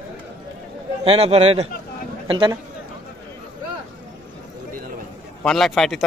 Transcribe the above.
ఏనా రేటు ఎంతనా? 1,40,000.